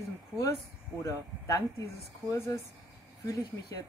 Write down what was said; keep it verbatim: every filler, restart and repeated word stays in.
Diesem Kurs oder dank dieses Kurses fühle ich mich jetzt